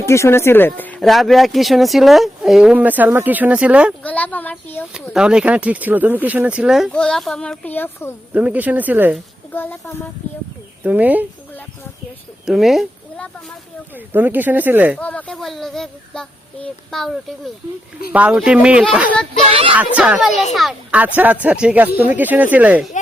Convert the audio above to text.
কি শুনেছিলে? রাবেয়া কি শুনেছিলে? এই উম্মে সালমা কি শুনেছিলে? গোলাপ আমার প্রিয় ফুল। তাহলে এখানে ঠিক ছিল। তুমি কি শুনেছিলে? গোলাপ আমার প্রিয় ফুল। তুমি কি শুনেছিলে? গোলাপ আমার প্রিয় ফুল। তুমি? গোলাপ আমার প্রিয় ফুল। তুমি? গোলাপ আমার প্রিয় ফুল। তুমি কি শুনেছিলে? ও আমাকে বললো যে পাউরুটি মিল্ক। পাউরুটি মিল্ক। আচ্ছা। বললো স্যার। আচ্ছা আচ্ছা, ঠিক আছে। তুমি কি শুনেছিলে?